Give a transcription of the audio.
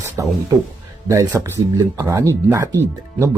Sa taong ito dahil sa posibleng panganib na hatid ng